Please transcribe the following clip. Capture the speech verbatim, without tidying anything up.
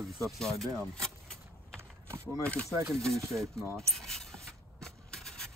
It's upside down. We'll make a second V-shaped notch.